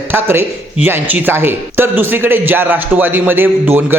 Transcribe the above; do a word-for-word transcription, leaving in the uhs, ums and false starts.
ठाकरे यांचीच आहे. तर दुसरीकडे ज्या राष्ट्रवादीमध्ये दोन गट.